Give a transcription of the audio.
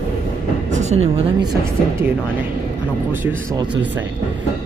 そしてね、和田岬線っていうのはね、甲州輸送する際、